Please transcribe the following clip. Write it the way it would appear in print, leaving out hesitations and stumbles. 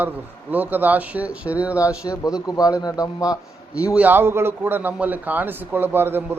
ಲೋಕದ ಆಶೆ, ಶರೀರದ ಆಶೆ, ಬದುಕು ಬಾಳಿನ ಡಂಬ, ಇವು ಯಾವುಗಳು ಕೂಡ ನಮ್ಮಲ್ಲಿ ಕಾಣಿಸಿಕೊಳ್ಳಬಾರದೆಂಬುದು.